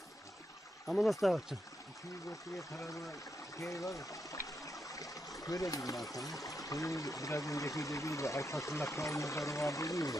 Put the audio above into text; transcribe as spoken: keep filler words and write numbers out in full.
Ama nasıl tarif edeceğim? iki yüz metreye tarama şey var. Şöyle diyeyim ben sana. Senin biraz önceki dediğin gibi arkasında kral mezarı var dedin ya.